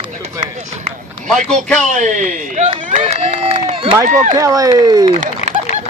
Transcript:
Michael Kelly. Michael Kelly.